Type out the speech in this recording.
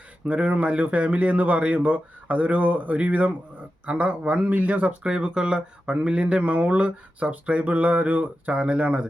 ഇങ്ങനെ ഒരു മല്ലു ഫാമിലി എന്ന് പറയുമ്പോൾ അതൊരു ഒരുവിധം കണ്ട 1 മില്യൺ സബ്സ്ക്രൈബൊക്കെ ഉള്ള, 1 മില്യന്റെ മുകളിൽ സബ്സ്ക്രൈബുള്ള ഒരു ചാനലാണത്.